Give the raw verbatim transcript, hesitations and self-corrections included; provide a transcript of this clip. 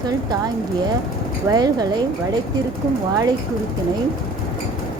தாங்கிய வயல்களை வளைத்திருக்கும் வாழைக் குருத்தினை.